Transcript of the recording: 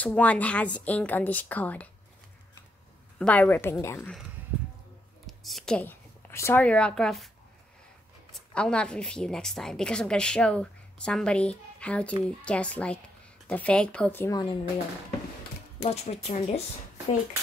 One has ink on this card by ripping them. Okay. Sorry, Rockruff. I'll not review next time because I'm gonna show somebody how to guess like the fake Pokemon in real. Let's return this fake.